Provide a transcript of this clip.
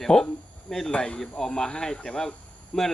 แต่ว่าไม่ไหลออกมาให้ แต่ว่าเมื่อ